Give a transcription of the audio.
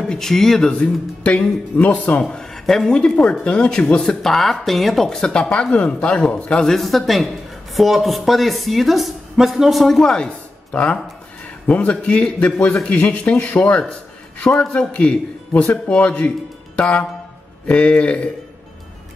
Repetidas e tem noção. É muito importante você estar atento ao que você está pagando, tá, jovens? Porque às vezes você tem fotos parecidas, mas que não são iguais, tá? Vamos aqui, depois aqui a gente tem shorts. Shorts é o quê? Você pode estar